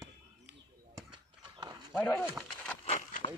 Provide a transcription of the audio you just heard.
Wide wide.